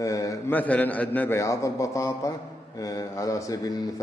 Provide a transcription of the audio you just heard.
مثلا عندنا بياض البطاطا على سبيل المثال.